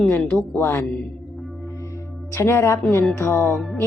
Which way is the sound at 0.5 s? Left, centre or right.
Left.